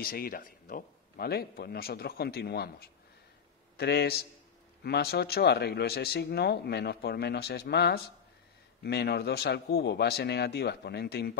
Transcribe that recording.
Y seguir haciendo, ¿vale? Pues nosotros continuamos. 3 más 8, arreglo ese signo, menos por menos es más, menos 2 al cubo, base negativa, exponente impar.